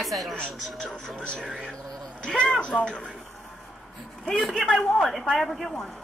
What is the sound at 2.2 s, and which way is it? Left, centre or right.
Speech, centre.